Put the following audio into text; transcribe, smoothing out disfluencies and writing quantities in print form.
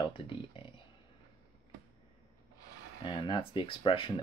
Delta dA. And that's the expression that